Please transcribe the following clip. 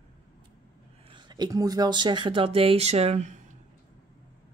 Ik moet wel zeggen dat deze.